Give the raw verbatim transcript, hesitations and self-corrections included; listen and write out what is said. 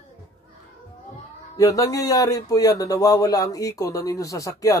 Yun, nangyayari po yan na nawawala ang eco ng inyong sasakyan.